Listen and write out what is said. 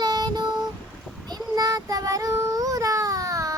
ನಿನ್ನ ತವರೂರ.